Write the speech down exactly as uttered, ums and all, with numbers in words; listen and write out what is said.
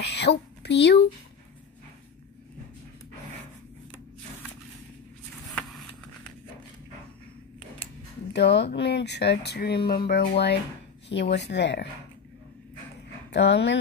Help you? Dogman tried to remember why he was there. Dogman.